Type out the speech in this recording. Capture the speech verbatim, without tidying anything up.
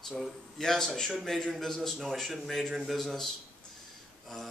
So yes, I should major in business. No, I shouldn't major in business. Uh,